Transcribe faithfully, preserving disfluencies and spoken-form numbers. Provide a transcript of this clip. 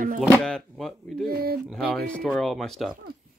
Look at what we do and how I store all my stuff.